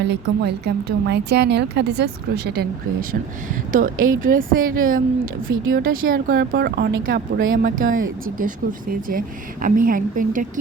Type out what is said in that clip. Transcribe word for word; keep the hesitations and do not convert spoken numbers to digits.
আলাইকুম, welcome to my channel Khadija's Crochet and Creation. তো এই ড্রেসের ভিডিওটা শেয়ার করার পর অনেক আপুরাই আমাকে জিজ্ঞেস করছে যে আমি হ্যান্ড পেন্টটা।